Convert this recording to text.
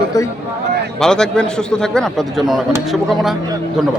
ভালো থাকবেন, সুস্থ থাকবেন। আপনাদের জন্য অনেক অনেক শুভকামনা। ধন্যবাদ।